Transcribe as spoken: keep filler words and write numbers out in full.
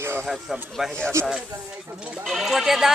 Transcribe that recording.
जो है सब बह गया साहब। कोटेदार।